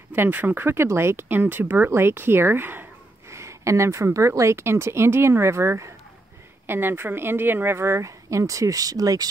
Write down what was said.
Then from Crooked Lake into Burt Lake here, and then from Burt Lake into Indian River, and then from Indian River into Lake.